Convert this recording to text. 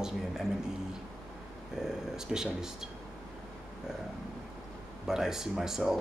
Me an M&E specialist, but I see myself.